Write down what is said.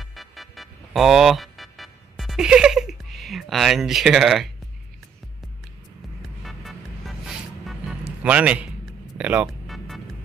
Oh. Anjay. Kemana nih? Belok.